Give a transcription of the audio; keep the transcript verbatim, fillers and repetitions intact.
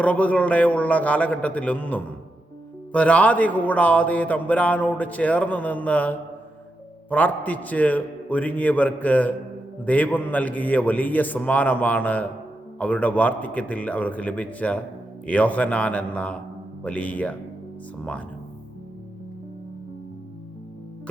കുറവുകളുടെ ഉള്ള കാലഘട്ടത്തിലൊന്നും പരാതി കൂടാതെ തമ്പുരാനോട് ചേർന്ന് നിന്ന് പ്രാർത്ഥിച്ച് ഒരുങ്ങിയവർക്ക് ദൈവം നൽകിയ വലിയ സമ്മാനമാണ് അവരുടെ വാർദ്ധക്യത്തിൽ അവർക്ക് ലഭിച്ച യോഹന്നാൻ എന്ന വലിയ സമ്മാനം.